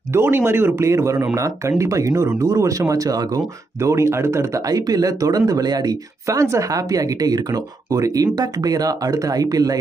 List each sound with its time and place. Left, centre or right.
0.1 s speech: right
6.2 s speech: right